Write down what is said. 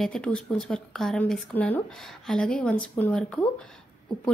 అయితే 2 స్పూన్స్ వరకు కారం వేసుకున్నాను. అలాగే 1 స్పూన్ వరకు ఉప్పు.